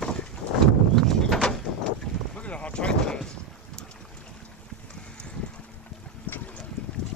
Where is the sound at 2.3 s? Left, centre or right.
Left.